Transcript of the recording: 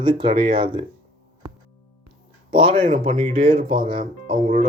கிடையாது. பாராயணம் பண்ணிக்கிட்டே இருப்பாங்க. அவங்களோட.